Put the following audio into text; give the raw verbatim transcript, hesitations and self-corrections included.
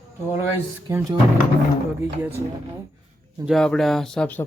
તો હાલો ગાઈસ, કેમ છો? વાગી ગયા છે. જો આપણે આ સાફ.